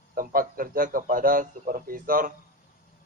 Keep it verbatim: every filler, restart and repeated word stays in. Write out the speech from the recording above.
tempat kerja kepada supervisor.